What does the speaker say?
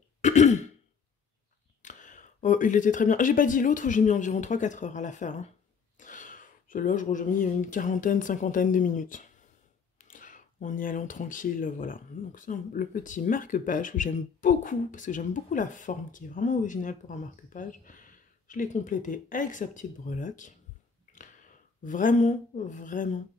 Oh, il était très bien. J'ai pas dit l'autre, j'ai mis environ 3-4 heures à la faire. Hein. Celui-là, je crois que j'ai mis une quarantaine, cinquantaine de minutes. En y allant tranquille, voilà. Donc c'est le petit marque-page que j'aime beaucoup, parce que j'aime beaucoup la forme qui est vraiment originale pour un marque-page. Je l'ai complété avec sa petite breloque. Vraiment, vraiment